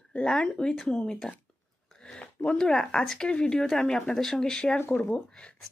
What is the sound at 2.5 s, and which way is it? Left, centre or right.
Speech, centre.